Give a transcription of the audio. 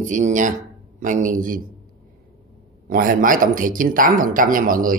Zin nha, mang nguyên zin. Ngoại hình máy tổng thể 98% nha mọi người.